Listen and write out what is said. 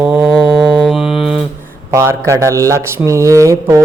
ஓம் பார்க்கடல் லக்ஷ்மியே.